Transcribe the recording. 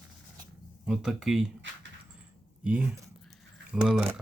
Отакий. І лелека.